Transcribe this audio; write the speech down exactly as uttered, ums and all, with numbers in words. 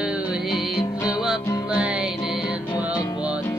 He flew a plane in World War.